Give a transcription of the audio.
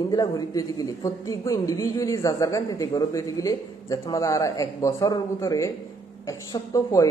Endilla gorí dóite gele, fottí uggúa individually zar zar gán tete gorí dóite gele, zettót mazé añára ek bosóror bútore 100 fua